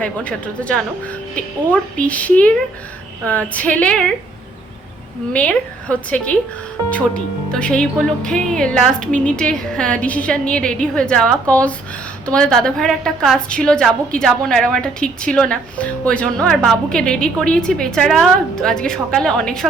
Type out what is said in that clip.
ভাই বোন, সেটা তো জানো। তো ওর পিসির ছেলের মেয়ের হচ্ছে কি ছুটি, তো সেই উপলক্ষেই লাস্ট মিনিটে ডিসিশান নিয়ে রেডি হয়ে যাওয়া। কজ তোমাদের দাদাভাইয়ের একটা কাজ ছিল, যাবো কি যাবো না এরকম একটা ঠিক ছিল না, ওই জন্য। আর বাবুকে রেডি করিয়েছি, বেচারা আজকে সকালে অনেক।